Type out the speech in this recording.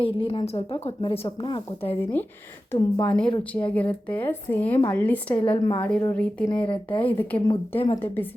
ಇಲ್ಲಿ ನಾನು ಸ್ವಲ್ಪ ಕೊತ್ತಂಬರಿ ಸೊಪ್ಪನ್ನ ಹಾಕೋತಾ ಇದ್ದೀನಿ. ತುಂಬಾ ರುಚಿಯಾಗಿರುತ್ತೆ, ಸೇಮ್ ಹಳ್ಳಿ ಸ್ಟೈಲಲ್ಲಿ ಮಾಡಿರೋ ರೀತಿಯೇ ಇರುತ್ತೆ. ಇದಕ್ಕೆ ಮುದ್ದೆ ಮತ್ತು ಬಿಸಿ.